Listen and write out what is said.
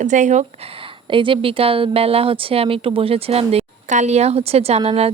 যাই হোক, এই যে বিকালবেলা হচ্ছে আমি একটু বসেছিলাম, কালিয়া হচ্ছে জানালার।